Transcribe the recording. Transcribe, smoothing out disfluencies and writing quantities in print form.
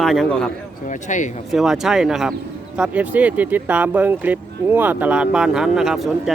ว่าหยังก่อนครับ เสือใช่ครับ เสวาชัยนะครับครับ FC ที่ติดตามเบิ่งคลิปงัวตลาดบ้านหันนะครับ สนใจ